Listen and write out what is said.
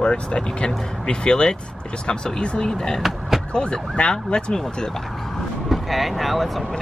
Works that you can refill it. It just comes so easily, then close it. Now let's move on to the back. Okay, now let's open